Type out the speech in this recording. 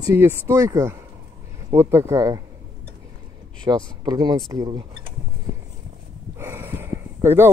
Есть стойка вот такая. Сейчас продемонстрирую. Когда